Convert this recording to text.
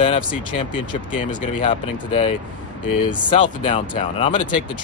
The NFC Championship game is going to be happening today is south of downtown, and I'm going to take the